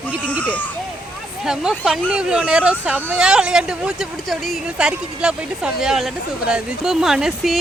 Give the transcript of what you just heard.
இங்கிட்டு இங்கிட்டு செம்ம ஃபன்னு. இவ்வளோ நேரம் செம்மையாக விளையாண்டு மூச்சு பிடிச்சி அப்படி எங்களுக்கு சறுக்கிக்கிட்டுலாம் போயிட்டு செம்மையாக விளையாண்டு சூப்பராக இருந்துச்சு. ரொம்ப மனசே.